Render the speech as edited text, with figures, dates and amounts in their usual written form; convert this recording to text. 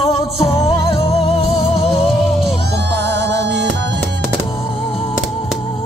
좋아요. 봄바람이 날리며.